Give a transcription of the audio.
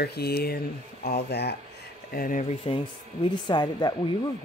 Turkey and all that and everything. We decided that we were